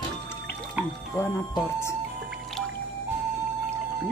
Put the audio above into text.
Wana porte.